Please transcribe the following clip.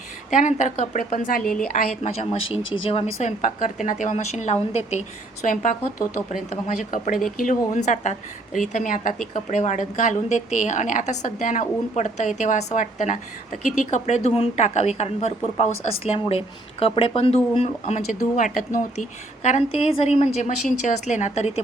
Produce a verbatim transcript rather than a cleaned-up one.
त्यानंतर कपडे पण झालेले आहेत माझ्या मशीनची. जेव्हा मी स्वयंपाक करते ना तेव्हा मशीन लावून देते, स्वयंपाक होतो तोपर्यंत मग माझे कपडे देखील होऊन जातात. तर इथं मी आता ती कपडे वाळत घालून देते. आणि आता सध्या ना ऊन पडतं आहे तेव्हा असं वाटतं ना तर किती कपडे धुवून टाकावे, कारण भरपूर पाऊस असल्यामुळे कपडे पण धुवून म्हणजे धुवू वाटत नव्हती, कारण ते जरी म्हणजे मशीनचे असले ना तरी ते.